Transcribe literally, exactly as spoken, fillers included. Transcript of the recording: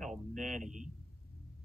How many?